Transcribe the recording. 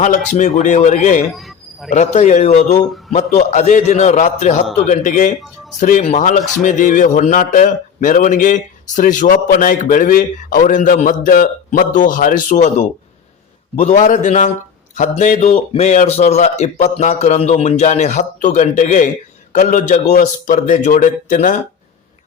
ಮಹಾಲಕ್ಷ್ಮಿ ಗುಡಿಯವರೆಗೆ ರಥ ಎಳೆಯುವುದು ಮತ್ತು ಅದೇ ದಿನ ರಾತ್ರಿ 10 ಗಂಟೆಗೆ ಶ್ರೀ ಮಹಾಲಕ್ಷ್ಮೀ ದೇವಿಯ ಹೊನ್ನಾಟ ಮೆರವಣಿಗೆ, ಶ್ರೀ ಶಿವಪ್ಪ ನಾಯ್ಕ ಬೆಳವಿ ಅವರಿಂದ ಮದ್ದು ಹಾರಿಸುವುದು. ಬುಧವಾರ ದಿನಾಂಕ 15 ಮೇ 2024ರಂದು ಮುಂಜಾನೆ 10 ಗಂಟೆಗೆ ಕಲ್ಲು ಜಗ್ಗುವ ಸ್ಪರ್ಧೆ ಜೋಡೆತ್ತಿನ.